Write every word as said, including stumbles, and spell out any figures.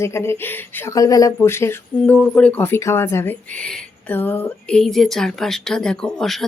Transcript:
যেখানে সকালবেলা বসে সুন্দর করে কফি খাওয়া যাবে। তো এই যে চারপাশটা দেখো, অসাধারণ।